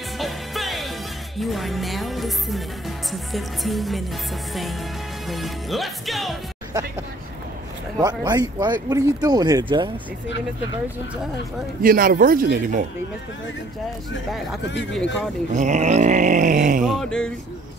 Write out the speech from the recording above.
Of Fame. You are now listening to 15 Minutes of Fame Radio. Let's go! Why, what are you doing here, Jazz? They say they Mr. Virgin Jazz, right? You're not a virgin anymore. They Mr. Virgin Jazz. She's back. I could be reincarnated. Reincarnated.